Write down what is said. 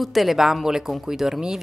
Tutte le bambole con cui dormivi.